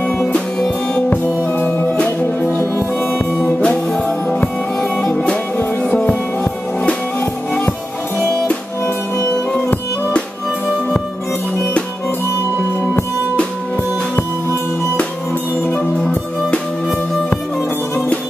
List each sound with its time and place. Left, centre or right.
0.2 s music: centre
1.2 s music: right
1.6 s music: left
3.5 s music: centre
7.2 s music: left